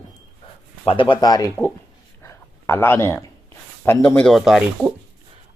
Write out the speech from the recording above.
10వ తారీఖు, అలానే 19వ తారీఖు.